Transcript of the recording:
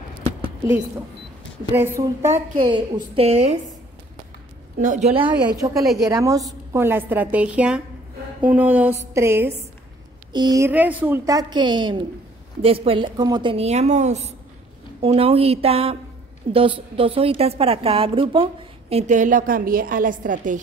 Listo. Resulta que ustedes, no, yo les había dicho que leyéramos con la estrategia 1, 2, 3 y resulta que después, como teníamos una hojita, dos hojitas para cada grupo, entonces la cambié a la estrategia.